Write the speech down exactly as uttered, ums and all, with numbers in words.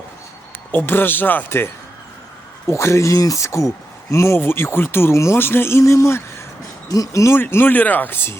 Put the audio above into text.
Ображати українську мову і культуру можна і нема. Н- Нуль, нуль реакції.